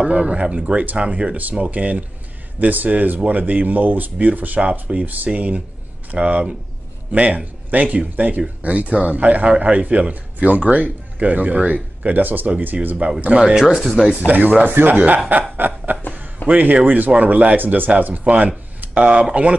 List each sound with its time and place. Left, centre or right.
0.0 s a man's voice: centre; by 12.9 s right
12.9 s a man's voice: right
14.1 s speech: right
15.5 s snicker: right
16.4 s speech: right
18.8 s a sound: right